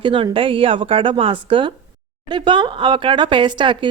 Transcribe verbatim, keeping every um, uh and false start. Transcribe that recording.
ക്കുന്നുണ്ട് ഈ avocado mask. ഇവിടെ ഇപ്പം അവക്കാഡോ പേസ്റ്റാക്കി.